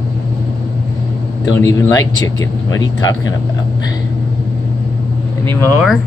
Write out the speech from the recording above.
Don't even like chicken. What are you talking about? Any more?